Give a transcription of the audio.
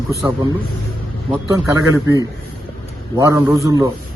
శంకుస్థాపనలు మొత్తం కలగలిపి వారం రోజుల్లో.